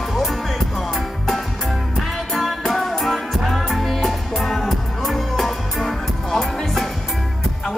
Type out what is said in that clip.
I got no one atomic bomb. No gun at all.